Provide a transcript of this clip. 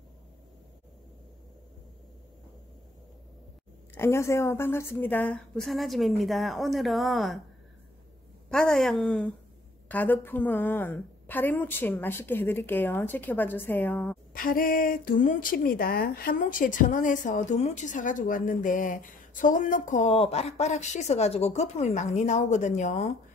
안녕하세요. 반갑습니다. 부산아줌입니다. 오늘은 바다향 가득 품은 파래무침 맛있게 해드릴게요. 지켜봐 주세요. 파래 두 뭉치입니다. 한 뭉치에 1,000원에서 두 뭉치 사가지고 왔는데 소금 넣고 빠락빠락 씻어가지고 거품이 많이 나오거든요.